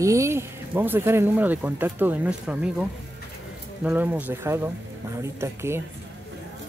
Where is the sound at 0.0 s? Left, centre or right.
Centre.